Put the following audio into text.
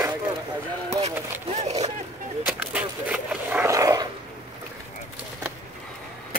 I got a level. It's perfect.